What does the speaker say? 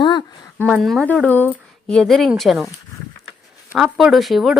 మన్మధుడు ఎదిరించెను. అప్పుడు శివుడు.